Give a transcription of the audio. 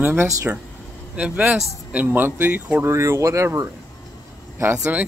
An investor. Invest in monthly, quarterly, or whatever passive